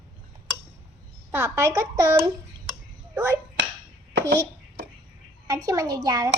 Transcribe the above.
ต่อไปก็เติม ด้วย พริก อันที่มันยาวๆนะ